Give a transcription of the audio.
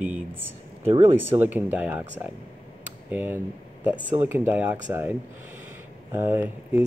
Beads. They're really silicon dioxide. And that silicon dioxide is